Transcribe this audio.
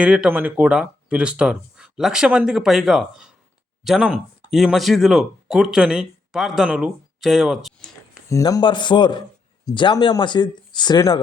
కిరీటం అని కూడా పిలుస్తారు. 1,00,000 మందికి పైగా జనం ఈ మసీదులో కూర్చొని ప్రార్థనలు చేయవచ్చు. నెంబర్ 4, జామియా మసీద్, శ్రీనగర్.